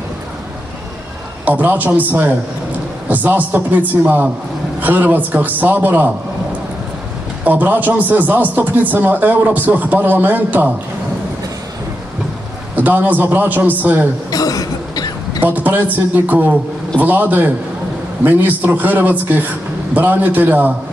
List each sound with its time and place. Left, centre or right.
1.4 s speech: right
7.4 s speech: right
12.7 s speech: right
14.3 s throat clearing: left
15.4 s speech: right